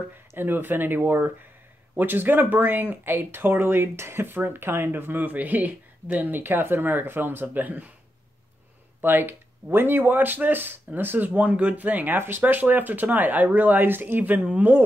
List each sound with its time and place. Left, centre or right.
0.3 s speech: right
9.0 s speech: right